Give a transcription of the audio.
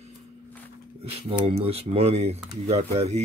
It's money. You got that heat.